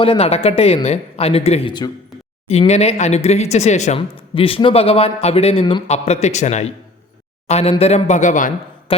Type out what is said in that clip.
നടക്കട്ടെ എന്ന് അനുഗ്രഹിച്ചു. ഇങ്ങനെ അനുഗ്രഹിച്ച ശേഷം വിഷ്ണു ഭഗവാൻ അവിടെ നിന്നും അപ്രത്യക്ഷനായി. അനന്തരം ഭഗവാൻ.